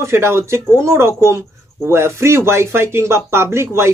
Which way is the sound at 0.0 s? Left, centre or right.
Right.